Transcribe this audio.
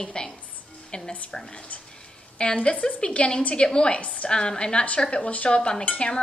Things in this ferment. And this is beginning to get moist. I'm not sure if it will show up on the camera.